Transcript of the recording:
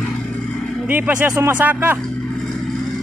Hindi pa siya sumasaka.